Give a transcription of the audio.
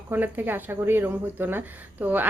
ওখানের থেকে আশা করি এরকম হইতো না। তো।